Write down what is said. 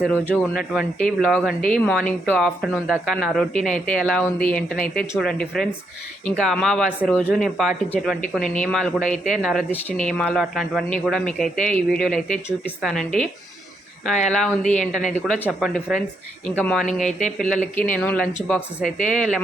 రోజు ఉన్నటువంటి వ్లాగ్ అండి. Morning to afternoon దాకా నా రొటీన్ అయితే ఎలా ఉంది ఏంటనైతే చూడండి ఫ్రెండ్స్. ఇంకా అమావాస్య రోజు నేను పాటించేటువంటి కొన్ని నియమాలు కూడా అయితే నరదిష్టి నియమాలు అట్లాంటివన్నీ కూడా మీకైతే ఈ వీడియోలో అయితే చూపిస్తానండి. ఎలా ఉంది ఏంటనేది కూడా చెప్పండి ఫ్రెండ్స్. ఇంకా మార్నింగ్ అయితే పిల్లలకి నేను లంచ్ బాక్సెస్ అయితే.